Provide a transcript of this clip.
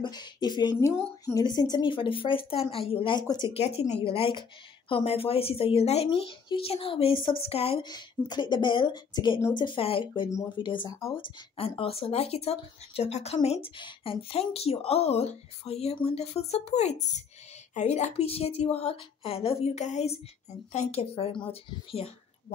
If you're new and you listen to me for the first time and you like what you're getting and you like how my voice is or you like me, you can always subscribe and click the bell to get notified when more videos are out, and also like it up, drop a comment, and thank you all for your wonderful support. I really appreciate you all. I love you guys, and thank you very much. Yeah.